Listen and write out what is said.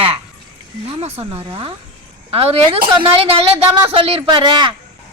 என்னம்மா சொன்னாரா? அவர் எது சொன்னாலும் நல்லதுதாம்மா சொல்லியிருப்பாரு.